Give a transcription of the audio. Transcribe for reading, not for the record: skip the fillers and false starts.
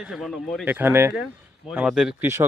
এখানে আমাদের কৃষক।